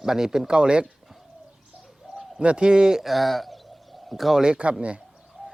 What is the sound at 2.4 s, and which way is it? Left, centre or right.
Speech, right.